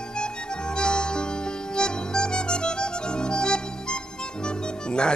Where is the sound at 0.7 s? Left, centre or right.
Left.